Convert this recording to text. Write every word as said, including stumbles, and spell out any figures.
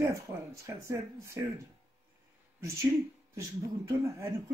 Çiqar ser sevdi. Rıçın bugün tona hani.